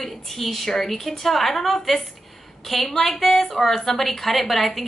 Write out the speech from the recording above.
T-shirt. You can tell, I don't know if this came like this or somebody cut it, but I think